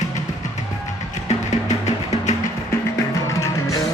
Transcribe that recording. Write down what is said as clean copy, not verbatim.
(no speech)